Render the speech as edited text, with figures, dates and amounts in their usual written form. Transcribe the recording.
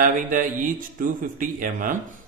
Having the each 250 mm.